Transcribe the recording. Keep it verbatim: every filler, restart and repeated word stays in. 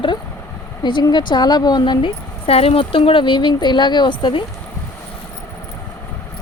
నిజంగా చాలా బాగుందండి. శారీ మొత్తం కూడా వీవింగ్తో ఇలాగే వస్తుంది.